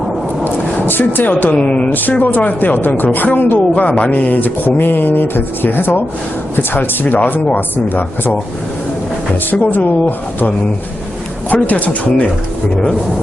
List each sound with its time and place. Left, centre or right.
0.4 s a sound: left
1.5 s speech: left
1.9 s speech: left
9.5 s speech: left